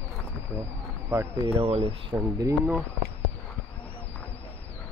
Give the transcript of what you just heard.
Então, Quarteirão Alexandrino.